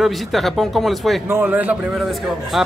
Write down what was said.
Visita a Japón, ¿cómo les fue? No, es la primera vez que vamos. Ah,